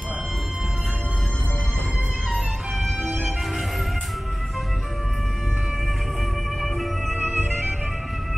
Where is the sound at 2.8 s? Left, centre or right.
Centre.